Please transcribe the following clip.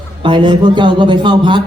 ไปเลยพวกเจ้าก็ไปเข้าพัก